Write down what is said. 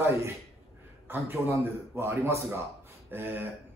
い環境なんではありますが、